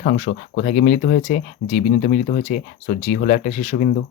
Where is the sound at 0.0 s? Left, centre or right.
Left.